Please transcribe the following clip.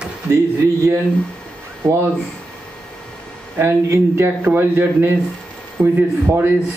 This region was an intact wilderness with its forests.